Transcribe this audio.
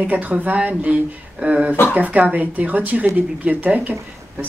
80, Kafka avait été retiré des bibliothèques parce